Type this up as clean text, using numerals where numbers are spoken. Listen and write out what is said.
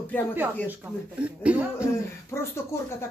Прямо такі. П'ятнишками такими. Ну, просто корка така.